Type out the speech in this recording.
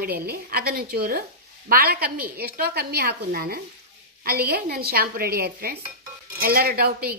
ಅಂಗಡಿಯಲ್ಲಿ. ಅದನ್ನು ಚೂರು ಭಾಳ ಕಮ್ಮಿ, ಎಷ್ಟೋ ಕಮ್ಮಿ ಹಾಕೋದು ನಾನು. ಅಲ್ಲಿಗೆ ನನ್ನ ಶಾಂಪು ರೆಡಿ ಆಯ್ತು ಫ್ರೆಂಡ್ಸ್. ಎಲ್ಲರೂ ಡೌಟ್.